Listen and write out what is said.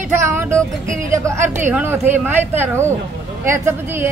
मीठा हो डोकर की जको अर्जी हुणो थे मायतर हो। ए सब्जी।